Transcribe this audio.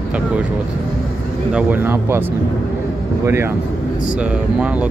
Такой же вот довольно опасный вариант с мало.